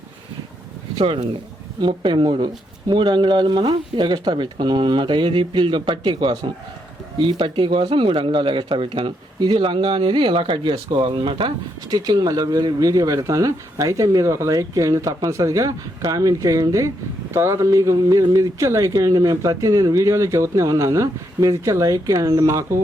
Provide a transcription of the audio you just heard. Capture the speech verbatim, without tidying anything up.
చూడండి, ముప్పై మూడు, మూడు అంగుళాలు మనం ఎగస్ట్రా పెట్టుకున్నాం అనమాట. ఏది పిల్లు పట్టీ కోసం, ఈ పట్టీ కోసం మూడు అంగుళాలు ఎగస్ట్రా పెట్టాను. ఇది లంగా అనేది ఎలా కట్ చేసుకోవాలన్నమాట. స్టిచ్చింగ్ మళ్ళీ వీడియో పెడతాను. అయితే మీరు ఒక లైక్ చేయండి, తప్పనిసరిగా కామెంట్ చేయండి. తర్వాత మీకు మీరు మీరు ఇచ్చే లైక్ చేయండి. మేము ప్రతి నేను వీడియోలో చెబుతూనే ఉన్నాను, మీరు ఇచ్చే లైక్ చేయండి మాకు.